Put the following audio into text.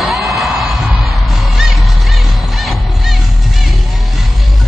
(no speech)